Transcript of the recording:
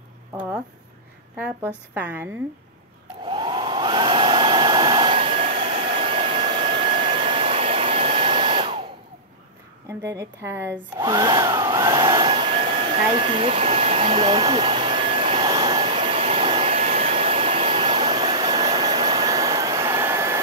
Off. Tapos fan. And then it has heat, high heat, and low heat.